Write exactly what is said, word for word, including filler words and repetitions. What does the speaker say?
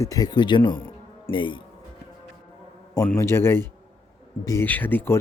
থেকেও যেন নেই। অন্য জায়গায় বিয়ে শাদী করে।